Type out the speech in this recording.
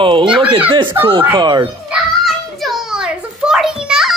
Look at this cool card. $9! 49!